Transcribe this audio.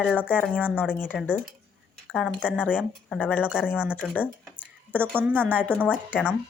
വെള്ളമൊക്കെ ഇറങ്ങി വന്നു തുടങ്ങിയിട്ടുണ്ട്. കാണുമ്പോൾ തന്നെ അറിയാം, കണ്ടോ, വെള്ളമൊക്കെ ഇറങ്ങി വന്നിട്ടുണ്ട്. അപ്പോൾ ഇതൊക്കെ ഒന്ന് നന്നായിട്ടൊന്ന് വറ്റണം.